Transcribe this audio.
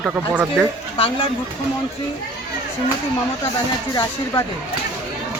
টাকা বরাদ্দে। আজকে বাংলার মুখ্যমন্ত্রী শ্রীমতী মমতা ব্যানার্জির আশীর্বাদে।